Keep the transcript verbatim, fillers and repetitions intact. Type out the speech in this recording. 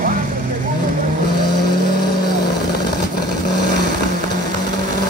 Pasa el segundo.